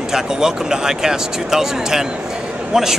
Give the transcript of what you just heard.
Tackle. Welcome to ICAST 2010. I want to show